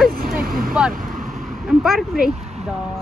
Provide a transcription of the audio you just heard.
În parc. În parc vrei? Da.